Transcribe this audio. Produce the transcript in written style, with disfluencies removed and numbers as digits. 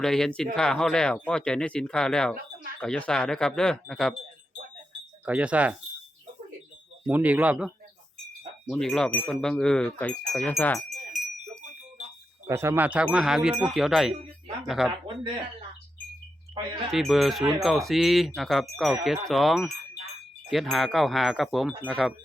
ใดเห็นสินค้าเฮาแล้วพอใจในสินค้าแล้วก็อย่าซ่าเด้อครับเด้อนะครับ ก็อย่าซ่า หมุนอีกรอบดู หมุนอีกรอบให้เพิ่นเบิ่งเออก็อย่าซ่า ก็สามารถทักมาหาวิทย์ภูเขียวได้ นะครับ ที่เบอร์ 094 นะครับ 972 7595 ครับผมนะครับ